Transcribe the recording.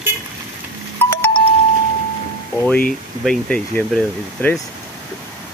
Hoy, 20 de diciembre de 2003.